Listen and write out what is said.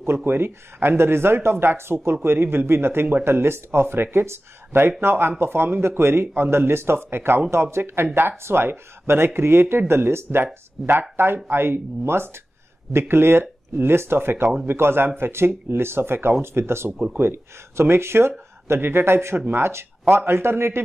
query, and the result of that SOQL query will be nothing but a list of records. Right now I'm performing the query on the list of account object, and that's why when I created the list, that time I must declare list of account, because I'm fetching list of accounts with the SOQL query. So make sure the data type should match, or alternatively